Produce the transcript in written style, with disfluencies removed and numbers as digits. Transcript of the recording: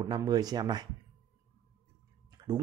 150 xem này. Đúng.